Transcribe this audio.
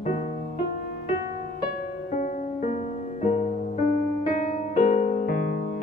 (no speech)